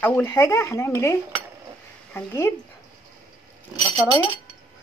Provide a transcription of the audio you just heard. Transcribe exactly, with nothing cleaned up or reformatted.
أول حاجة هنعمل إيه؟ هنجيب بصلايه.